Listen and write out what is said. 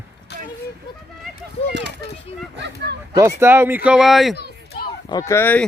Dostał Mikołaj. Okej.